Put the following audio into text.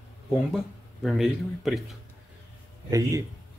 Pomba, vermelho e preto. Aí.